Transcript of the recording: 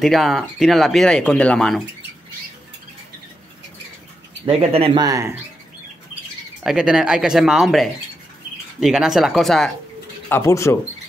Tiran la piedra y esconden la mano. Hay que tener más. Hay que ser más hombre y ganarse las cosas a pulso.